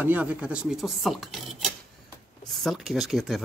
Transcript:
Avec هذا سميتو السلق. السلق كيفاش كيطيب.